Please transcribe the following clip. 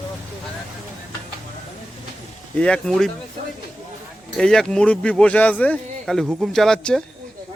এই এক মুরব্বি বসে আছে, খালি হুকুম চালাচ্ছে।